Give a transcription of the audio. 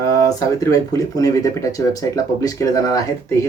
सावित्रीबाई फुले पुणे विद्यापीठाच्या वेबसाईटला पब्लिश केले जाणार आहेत. तेही.